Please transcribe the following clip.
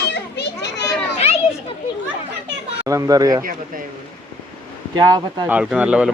എന്താ അറിയാ, ആൾക്ക് നല്ലപോലെ.